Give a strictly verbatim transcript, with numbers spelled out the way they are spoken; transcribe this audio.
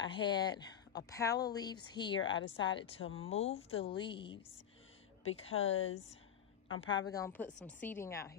I had a pile of leaves here. I decided to move the leaves because I'm probably gonna put some seating out here.